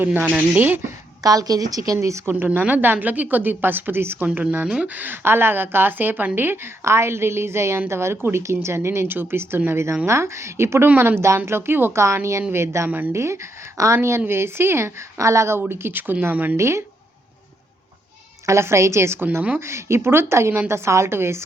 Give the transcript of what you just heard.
ఉన్నానండి. Call KG chicken తీసుకుంటున్నాను. దాంట్లోకి కొద్దిగా పసుపు తీసుకుంటున్నాను. అలాగా కాసేపు అండి ఆయిల్ రిలీజ్ అయ్యేంత వరకు ఉడికించండి నేను చూపిస్తున్న విధంగా. ఇప్పుడు మనం దాంట్లోకి ఒక ఆనియన్ వేద్దామండి. ఆనియన్ వేసి అలాగా ఉడికించుకుందామండి. అలా ఫ్రై చేసుకుందాము. ఇప్పుడు తగినంత సాల్ట్.